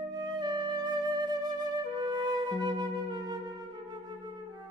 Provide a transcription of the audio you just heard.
(no speech)